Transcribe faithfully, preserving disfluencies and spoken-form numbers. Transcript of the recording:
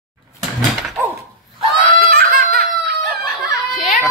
Oh!